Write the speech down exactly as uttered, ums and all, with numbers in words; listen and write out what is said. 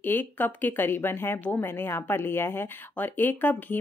एक कप के करीबन है वो मैंने यहाँ पर लिया है। और एक कप घी।